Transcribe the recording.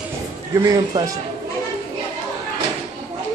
Give me an impression.